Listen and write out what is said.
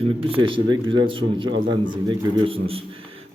Günlük bir süreçte de güzel sonucu Allah'ın izniyle görüyorsunuz.